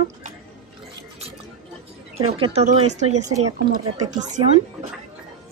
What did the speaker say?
Creo que todo esto ya sería como repetición.